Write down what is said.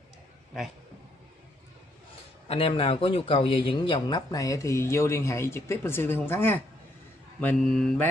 Đây. Anh em nào có nhu cầu về những dòng nắp này thì vô liên hệ trực tiếp bên siêu thị Hùng Thắng ha. Mình bán.